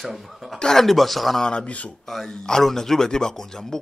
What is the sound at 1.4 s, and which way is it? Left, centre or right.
Speech, left.